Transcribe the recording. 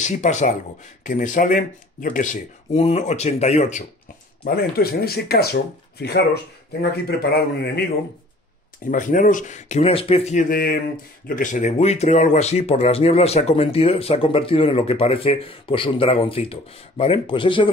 Sí pasa algo, que me sale, yo qué sé, un 88, ¿vale? Entonces, en ese caso, fijaros, tengo aquí preparado un enemigo. Imaginaros que una especie de, yo qué sé, de buitre o algo así, por las nieblas se ha convertido en lo que parece, pues, un dragoncito, ¿vale? Pues ese